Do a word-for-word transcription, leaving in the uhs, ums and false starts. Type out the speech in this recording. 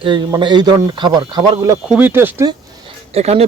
এই মানে এই ধরনের খাবার খাবারগুলো খুবই টেস্টি। এখানে।